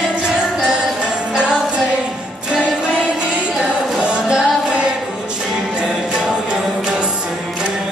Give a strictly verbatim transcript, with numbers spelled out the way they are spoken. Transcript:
真的难道退，退回你的我的回不去的悠悠的岁月。